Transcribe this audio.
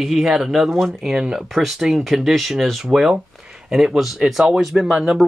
He had another one in pristine condition as well, and it's always been my number